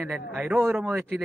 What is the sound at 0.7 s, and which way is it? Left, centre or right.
Speech, centre.